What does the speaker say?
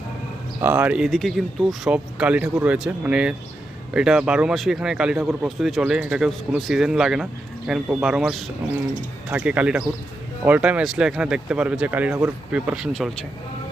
আর এদিকে কিন্তু সব কালী ঠাকুর রয়েছে, মানে এটা 12 মাসই এখানে কালী ঠাকুর প্রস্তুতি চলে, এটাকে কোনো সিজন লাগে না, এখানে 12 মাস থাকে কালী ঠাকুর। অল টাইম আসলে এখানে দেখতে পারবে যে কালী ঠাকুর প্রিপারেশন চলছে।